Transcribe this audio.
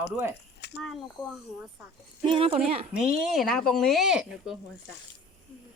เอาด้วย มาหนูกลัวหัวสัก นี่นั่งตรงเนี้ย นี่นั่งตรงนี้ หนูกลัวหัวสัก